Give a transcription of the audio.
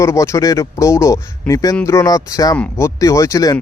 বছরের প্রৌঢ় নৃপেন্দ্রনাথ শ্যাম ভর্তি হয়েছিলেন।